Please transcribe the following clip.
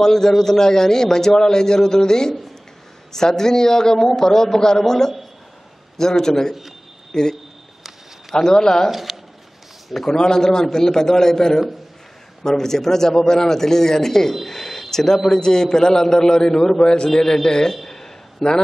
పనులు జరుగుతున్నాయి కానీ మంచి వాళ్ళ ఏం జరుగుతున్నది? సద్వినియోగము పరోపకారము జరుగుతున్నవి. ఇది అందువల్ల కొన్న వాళ్ళందరూ మన పిల్లలు పెద్దవాళ్ళు అయిపోయారు. మనం ఇప్పుడు చెప్పినా చెప్పకపోయినా నాకు తెలియదు, కానీ చిన్నప్పటి నుంచి పిల్లలందరిలోని నూరు పోయాల్సింది ఏంటంటే, నాన్న.